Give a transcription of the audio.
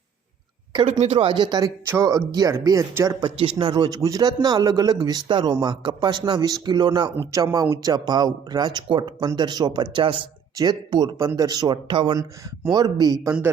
ખેડૂત મિત્રો, આજે તારીખ 6/11/2025ના રોજ ગુજરાતના અલગ અલગ વિસ્તારોમાં કપાસના 20 કિલોના ઊંચામાં ઊંચા ભાવ: રાજકોટ 1550, જેતપુર 1558, મોરબી 15.